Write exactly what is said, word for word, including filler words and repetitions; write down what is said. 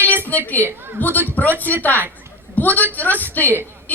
Лісники будуть процвітати, будуть рости.